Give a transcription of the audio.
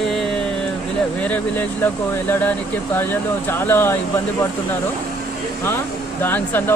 వేరే విలేజ్లకు వెళ్ళడానికి ప్రజలు చాలా ఇబ్బంది పడుతున్నారు. దానికి.